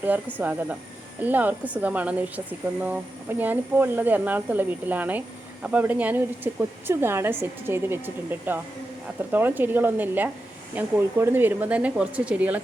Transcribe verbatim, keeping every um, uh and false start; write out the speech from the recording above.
കൂട്ടുകാർക്ക് സ്വാഗതം. എല്ലാവർക്കും സുഖമാണെന്ന് വിശ്വസിക്കുന്നു. അപ്പോൾ ഞാനിപ്പോൾ ഉള്ളത് എറണാകുളത്തുള്ള വീട്ടിലാണ്. അപ്പോൾ അവിടെ ഞാനൊരു കൊച്ചു ഗാർഡൻ സെറ്റ് ചെയ്ത് വെച്ചിട്ടുണ്ട് കേട്ടോ. അത്രത്തോളം ചെടികളൊന്നുമില്ല. ഞാൻ കോഴിക്കോട് നിന്ന് വരുമ്പോൾ തന്നെ കുറച്ച് ചെടികളൊക്കെ.